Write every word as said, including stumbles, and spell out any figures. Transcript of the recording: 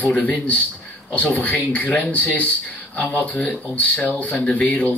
Voor de winst, alsof er geen grens is aan wat we onszelf en de wereld.